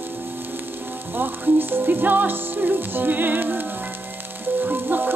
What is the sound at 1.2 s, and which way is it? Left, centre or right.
Music, right.